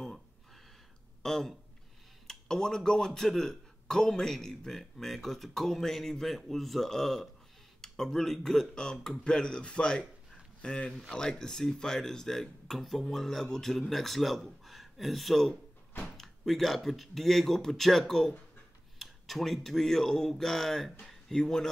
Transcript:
I want to go into the co-main event, man, because the co-main event was a really good competitive fight. And I like to see fighters that come from one level to the next level. And so we got Diego Pacheco, 23-year-old guy. He went